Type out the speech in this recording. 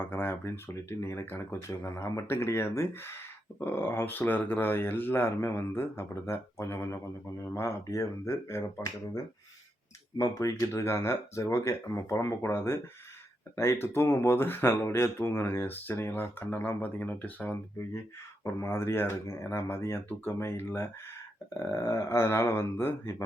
பார்க்குறேன் அப்படின்னு சொல்லிட்டு நீங்களே கணக்கு வச்சுக்கோங்க. நான் மட்டும் கிடையாது, ஹவுஸில் இருக்கிற எல்லாருமே வந்து அப்படி தான் கொஞ்சம் கொஞ்சம் கொஞ்சம் கொஞ்சமாக அப்படியே வந்து வேலை பார்க்குறது சும்மா போய்கிட்டு இருக்காங்க. சரி ஓகே, நம்ம புலம்பக்கூடாது. நைட்டு தூங்கும்போது நல்லபடியாக தூங்கணுங்க. சரிங்களா? கண்ணெல்லாம் பார்த்தீங்கன்னா அப்படியே செவந்து போய் ஒரு மாதிரியாக இருக்கும். ஏன்னா மதியம் தூக்கமே இல்லை. அதனால் வந்து இப்போ.